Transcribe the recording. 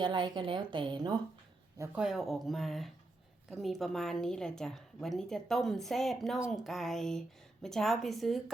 อะไรก็แล้วแต่เนาะเดี๋ยวค่อยเอาออกมา ก็มีประมาณนี้แหละจ้ะ วันนี้จะต้มแซ่บน่องไก่เมื่อเช้าไปซื้อ